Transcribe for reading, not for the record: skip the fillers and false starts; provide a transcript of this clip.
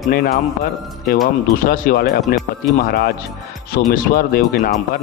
अपने नाम पर एवं दूसरा शिवालय अपने पति महाराज सोमेश्वर देव के नाम पर।